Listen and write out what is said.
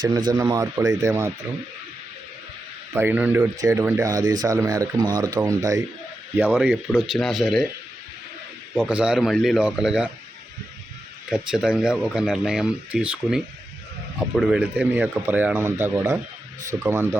చిన్న చిన్న మార్పులు అయితే మాత్రం పైనుండి వచ్చేటువంటి ఆదేశాల మేరకు మారుతూ ఉంటాయి. ఎవరు ఎప్పుడు వచ్చినా సరే ఒకసారి మళ్ళీ లోకల్గా ఖచ్చితంగా ఒక నిర్ణయం తీసుకుని అప్పుడు వెళితే మీ యొక్క ప్రయాణం అంతా కూడా సుఖవంతం.